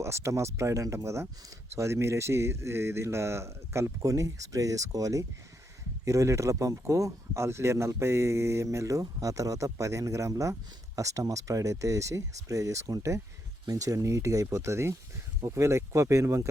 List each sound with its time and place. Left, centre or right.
0.0 s speech: right